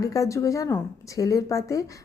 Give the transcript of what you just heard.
আগেকার যুগে জানো, ছেলের পাতে।